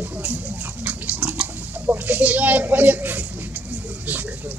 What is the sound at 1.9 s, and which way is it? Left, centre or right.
Speech, right.